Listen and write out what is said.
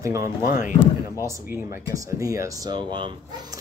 Online, and I'm also eating my quesadilla. So.